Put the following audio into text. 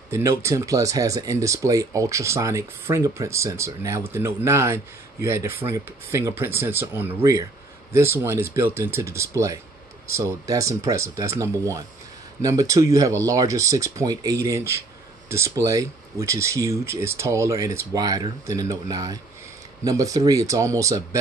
The Note 10 Plus has an in-display ultrasonic fingerprint sensor. Now with the Note 9, you had the fingerprint sensor on the rear. This one is built into the display. So that's impressive. That's number one. Number two, you have a larger 6.8 inch display, which is huge. It's taller and it's wider than the Note 9. Number three, it's almost a